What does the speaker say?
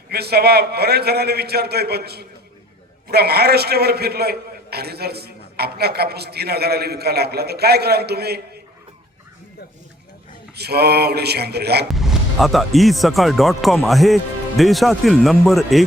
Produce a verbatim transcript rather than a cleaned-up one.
मी सभा बरेच जणांना विचारतोय, बच पुरा महाराष्ट्रभर फिरलोय. अरे, जर आपला कापूस तीन हजाराला विका लागला तर काय कराल तुम्ही? सगळे शांत राहा. आता ई सकाळ डॉट कॉम आहे देशातील नंबर एक.